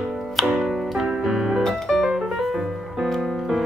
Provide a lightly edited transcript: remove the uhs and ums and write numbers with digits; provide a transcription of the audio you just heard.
(no speech)